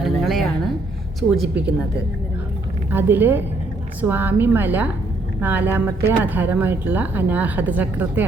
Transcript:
ങ്ങളെയാണ് സൂചിപ്പിക്കുന്നത്. അതിൽ സ്വാമിമല നാലാമത്തെ ആധാരമായിട്ടുള്ള അനാഹത ചക്രത്തെ.